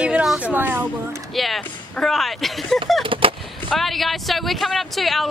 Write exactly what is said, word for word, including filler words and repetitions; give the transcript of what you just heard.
Even ask my elbow. Yeah, right. Alrighty guys, so we're coming up to our